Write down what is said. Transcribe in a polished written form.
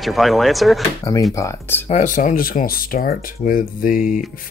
Your final answer? I mean pots. All right, so I'm just going to start with the